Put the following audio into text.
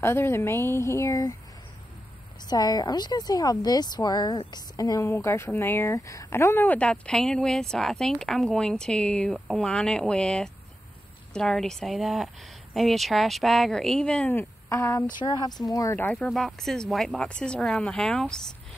Other than me here. So I'm just going to see how this works and then we'll go from there. I don't know what that's painted with, so I think I'm going to line it with, did I already say that? Maybe a trash bag, or even, I'm sure I have some more diaper boxes, white boxes around the house.